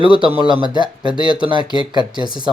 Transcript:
తెలుగు తమ్ముళ్ల మధ్య పెద్ద ఎత్తున కేక్ కట్ చేసి.